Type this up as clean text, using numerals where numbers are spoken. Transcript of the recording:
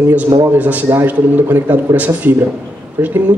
Móveis da cidade, todo mundo é conectado por essa fibra. Então, a gente tem muito